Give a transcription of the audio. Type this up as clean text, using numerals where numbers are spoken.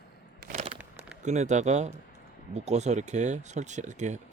끈에다가 묶어서 이렇게 설치, 이렇게.